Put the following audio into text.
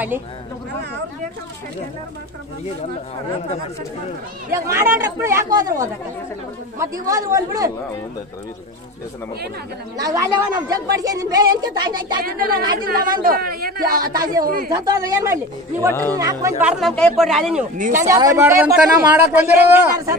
ಈಗ ಮಾಡೋಣ್ರ ಬಿಡು, ಯಾಕೆ ಹೋದ್ರು ಹೋದಕ್ಕ ಮತ್ತೆ ಈಗ ಹೋದ್ರು ಒಂದ್ ಬಿಡು. ನಾವ್ ಅಲ್ಲವ ನಮ್ ಜಗ್ ಬಡಿಸಿ ನಿನ್ ಬೇ ಎಂತ ತಾಯಿ ತಾಯಿ ಬಂದು ಸತ್ತೋದ್ರೆ ಏನ್ ಮಾಡ್ಲಿ? ನೀವು ಒಟ್ಟು 4 ಮಂದಿ ಬಾರ್ದು ನಮ್ ಕೈ ಕೊಡ್ರಿ ಅಲ್ಲಿ ನೀವು. ನೀವು ಸಾಯಬಾರ್ದಂತನ ಮಾಡಕ್ ಬಂದಿರೋದು.